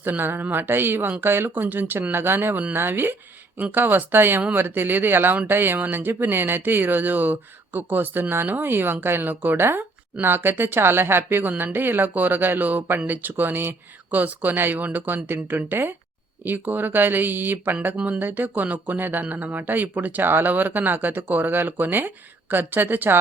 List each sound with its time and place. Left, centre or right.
0.0 s speech: right